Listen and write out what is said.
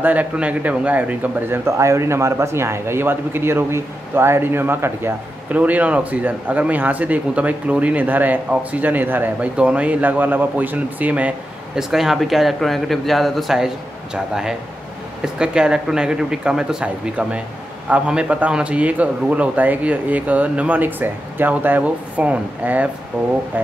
Electronegative होंगे iodine comparison, तो iodine हमारे पास यहाँ आएगा। ये बात भी क्लियर होगी। तो आयोडीन में हमारा कट गया। क्लोरीन और ऑक्सीजन, अगर मैं यहाँ से देखूँ तो भाई क्लोरीन इधर है, ऑक्सीजन इधर है, भाई दोनों ही लगभग लगभग पोजीशन सेम है। इसका यहाँ पे क्या इलेक्ट्रोनेगेटिव ज़्यादा है तो साइज ज़्यादा है, इसका क्या इलेक्ट्रोनेगेटिविटी कम है तो साइज भी कम है। अब हमें पता होना चाहिए एक रूल होता है कि एक न्यूमोनिक्स है, क्या होता है वो, phone, FON।